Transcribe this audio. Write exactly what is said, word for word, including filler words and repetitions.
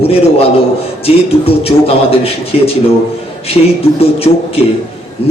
ভোরেরও আলো যে দুটো চোখ আমাদের শিখিয়েছিল, সেই দুটো চোখকে।